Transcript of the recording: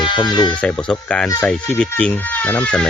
ความรู้ ใช้ประสบการณ์ ใช้ชีวิตจริงมานำเสนอ